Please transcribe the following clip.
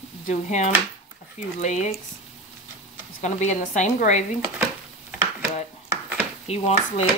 Do him a few legs. It's going to be in the same gravy, but he wants legs.